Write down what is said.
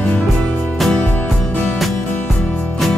(no speech)